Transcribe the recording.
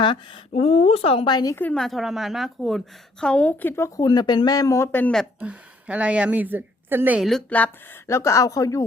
อู้สองใบนี้ขึ้นมาทรมานมากคุณ เขาคิดว่าคุณน่ะเป็นแม่มดเป็นแบบ อะไรอะมีเสน่ห์ลึกลับ แล้วก็เอาเขาอยู่